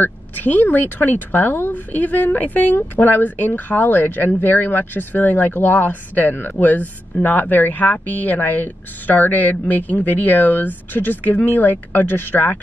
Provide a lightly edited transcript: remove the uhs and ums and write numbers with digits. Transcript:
2013, late 2012 even, I think, when I was in college and very much just feeling like lost and was not very happy. And I started making videos to just give me like a distraction.